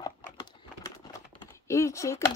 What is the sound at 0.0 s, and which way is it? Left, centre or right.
Typing, centre.